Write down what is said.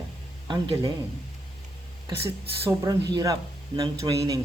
Ang galing. Kasi sobrang hirap ng training.